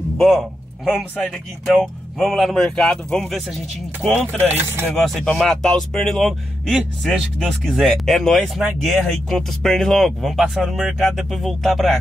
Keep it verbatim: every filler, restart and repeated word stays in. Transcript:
Bom, vamos sair daqui então, vamos lá no mercado, vamos ver se a gente encontra esse negócio aí pra matar os pernilongos. E seja o que Deus quiser, é nós na guerra aí contra os pernilongos. Vamos passar no mercado, depois voltar pra